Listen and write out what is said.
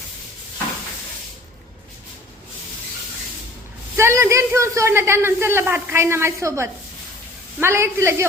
चल ना, then ठेवून सोड ना त्यांना, चल ना भात खाय ना माझ्यासोबत. मला एकटीला जेव.